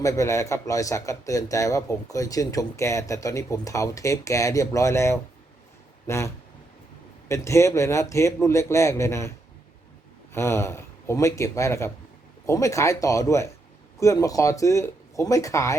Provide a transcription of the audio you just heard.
ไม่เป็นไรครับรอยสักก็เตือนใจว่าผมเคยชื่นชมแก แต่ตอนนี้ผมเผาเทปแกเรียบร้อยแล้ว นะ เป็นเทปเลยนะ เทปรุ่นแรกๆเลยนะ ผมไม่เก็บไว้แล้วครับ ผมไม่ขายต่อด้วย เพื่อนมาขอซื้อ ผมไม่ขาย